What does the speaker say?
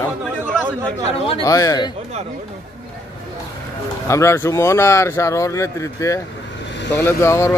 হয়, হয়। আমরার সুমন আর সারর নেতৃত্বে সকলে দোয়া করবা।